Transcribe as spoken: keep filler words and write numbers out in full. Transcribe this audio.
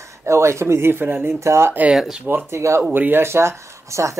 Oo ay kamid yihiin fanaaniinta, isboortiga, wariyaasha. Hase.